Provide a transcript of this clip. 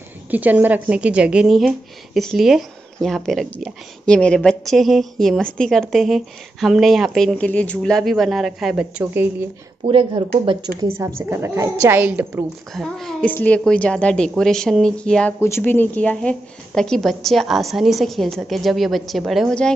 Kitchen में रखने की जगह नहीं है, इसलिए यहाँ पे रख दिया। ये मेरे बच्चे हैं, ये मस्ती करते हैं। हमने यहाँ पे इनके लिए झूला भी बना रखा है बच्चों के लिए। पूरे घर को बच्चों के हिसाब से कर रखा है, चाइल्ड प्रूफ घर, इसलिए कोई ज़्यादा डेकोरेशन नहीं किया, कुछ भी नहीं किया है, ताकि बच्चे आसानी से खेल सके। जब ये बच्चे बड़े हो जाएंगे।